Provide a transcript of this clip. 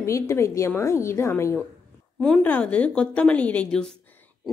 வீட்டு வைத்தியமாக இது அமையும். மூன்றாவது கொத்தமல்லி இலை ஜூஸ்.